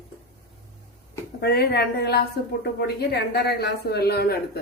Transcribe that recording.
അപ്പോഴേ 2 glass പുട്ടുപൊടിക്ക് 2.5 glass വെള്ളമാണ് എടുത്തത്.